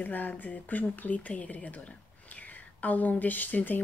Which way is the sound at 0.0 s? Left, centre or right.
Left.